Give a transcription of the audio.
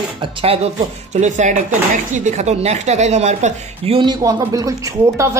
अच्छा है दोस्तों। चलो साइड रखते हैं, नेक्स्ट चीज दिखाता हूँ। नेक्स्ट है गाइस हमारे पास यूनिकॉर्न का बिल्कुल छोटा सा।